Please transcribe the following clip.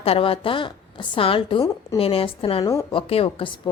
తర్వాత సాల్ట్ నేను వేస్తున్నాను ఒకే ఒక్క స్పూన్.